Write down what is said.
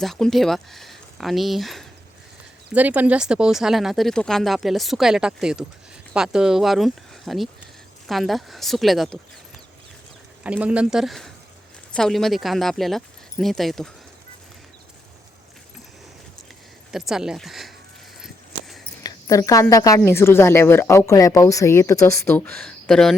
झाकून ठेवा. आणि जरी पण जास्त पाऊस आला ना तरी तो कांदा आपल्याला सुकायला टाकता येतो. पात वारून आणि कांदा सुकला जातो आणि मग नंतर सावलीमध्ये कांदा आपल्याला नेता येतो. तर चाललं आता. तर कांदा काढणी सुरू झाल्यावर अवकाळ्या पाऊस येतच असतो. तर.